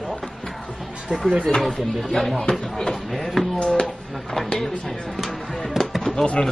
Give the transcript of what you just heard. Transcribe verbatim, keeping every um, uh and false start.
してくれてねえけん別にな。あのメールのなんかめんどくさいんですよ。どうするん。